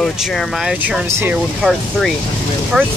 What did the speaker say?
Jeremiah Churms here with part 3. Part